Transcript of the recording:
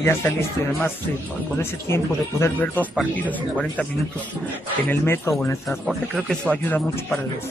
Ya está listo y además con ese tiempo de poder ver dos partidos en 40 minutos en el metro o en el transporte, creo que eso ayuda mucho para los